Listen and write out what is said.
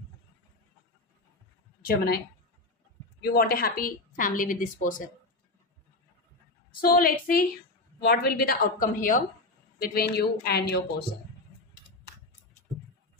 Gemini, you want a happy family with this person. So let's see what will be the outcome here between you and your person.